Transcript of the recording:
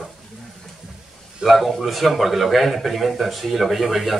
La conclusión, porque lo que es el experimento en sí, lo que ellos verían.